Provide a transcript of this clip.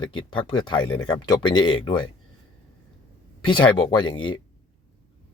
ฐกิจพรรคเพื่อไทยเลยนะครับ จบปริญญาเอกด้วย พี่ชัยบอกว่าอย่างนี้